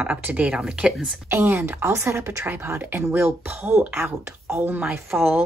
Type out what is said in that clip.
Up to date on the kittens. And I'll set up a tripod and we'll pull out all my fall.